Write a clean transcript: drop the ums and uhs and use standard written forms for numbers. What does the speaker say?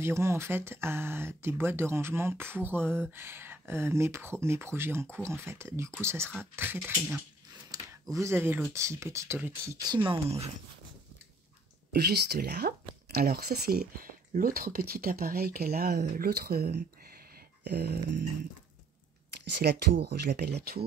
Environ en fait à des boîtes de rangement pour mes projets en cours en fait. Du coup, ça sera très très bien. Vous avez Lottie, petite Lottie qui mange juste là. Alors ça, c'est l'autre petit appareil qu'elle a, l'autre, c'est la tour, je l'appelle la tour.